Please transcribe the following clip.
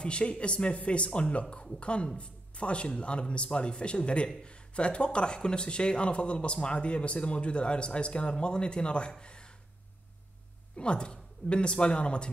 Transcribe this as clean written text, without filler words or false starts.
في شيء اسمه face unlock وكان فاشل، أنا بالنسبة لي فشل ذريع، فأتوقع راح يكون نفس الشيء. أنا أفضل بصمة عادية، بس إذا موجودة ال iris eye scanner ما ظنيت انه راح، ما أدري، بالنسبة لي أنا ما تهمني.